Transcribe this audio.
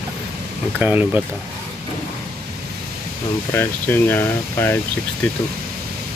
Magkano ba to? Ang presyo niya, 562.